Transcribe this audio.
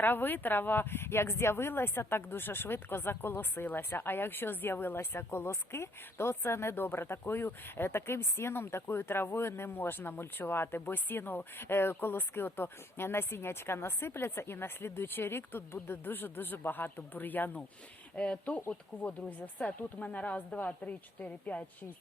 Трави, трава як з'явилася, так дуже швидко заколосилася. А якщо з'явилися колоски, то це недобре. Таким сіном, такою травою не можна мульчувати, бо сіно, колоски, ото насіннячка насипляться, і на слідуючий рік тут буде дуже-дуже багато бур'яну. То от кво, друзі, все. Тут у мене раз, два, три, чотири, п'ять, шість.